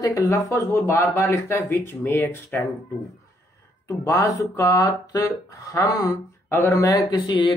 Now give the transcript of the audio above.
एक लफ्ज़ वो बार बार लिखता है, विच may extend to. तो बाज़ औक़ात हम, अगर मैं किसी एक